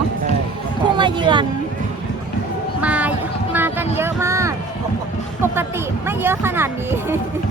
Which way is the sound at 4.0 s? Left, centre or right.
Centre.